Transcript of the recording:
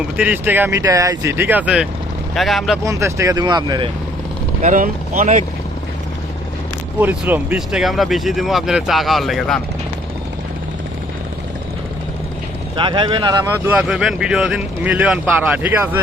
30 টাকা মিটাই আইছি, ঠিক আছে কাকা? আমরা 50 টাকা দিব আপনারে, কারণ অনেক পরিশ্রম। 20 টাকা আমরা বেশি দিব আপনারা চা খাওয়ার লেগে। যান, চা খাইবেন আর আমার দোয়া করবেন ভিডিও দিন মিলিয়ন পার হয়, ঠিক আছে?